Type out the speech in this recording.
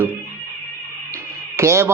కేవలం.